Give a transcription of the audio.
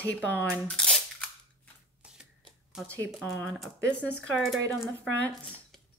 I'll tape on a business card right on the front.